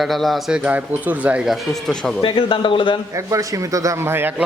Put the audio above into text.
ঢালা আছে, গায়ে প্রচুর জায়গা, সুস্থ সবল। প্যাকেজের দামটা বলে দেন। একবারে সীমিত দাম ভাই, 1।